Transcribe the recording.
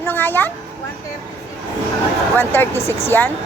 Ano nga yan? 136. 136 yan?